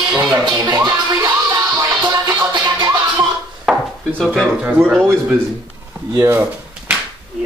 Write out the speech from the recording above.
Don't got a phone call. It's okay. We're always busy. Yeah.